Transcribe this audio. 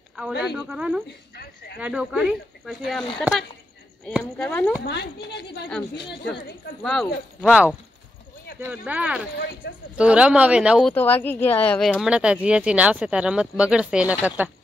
આવો લાડો કરવાનો, લાડો કરી પછી આમ તપાક એમ કરવાનું, આમ જો, વાવ. વાવ. જોરદાર. તો રમ હવે, 9 તો વાગી ગયા. હવે હમણાં તાર જીયાજીને આવશે તાર રમત બગડશે એના કરતા.